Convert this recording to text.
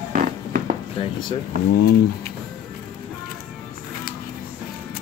Thank you, sir.